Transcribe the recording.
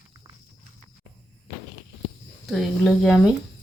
তো এগুলোকে আমি